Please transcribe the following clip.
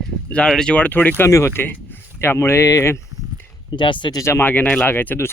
झाडाची वाढ थोडी कमी होते, त्यामुळे जास्त त्याच्या मागे नाही लागायचं. दुसरं.